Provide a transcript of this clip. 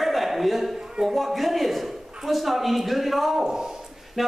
That with, well, what good is it? Well, it's not any good at all. Now,